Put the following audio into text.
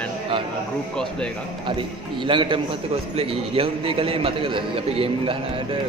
Group කොස්ප්ලේ එකක්. හරි, ඊළඟට මොකද්ද කොස්ප්ලේ එක? ගිය අවුරුද්දේ කලේ මතකද? අපි ගේම් ගහන අයට.